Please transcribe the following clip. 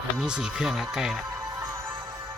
อันนี้สี่เครื่องละใกล้ละ